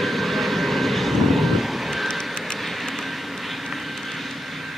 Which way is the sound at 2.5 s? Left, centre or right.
Centre.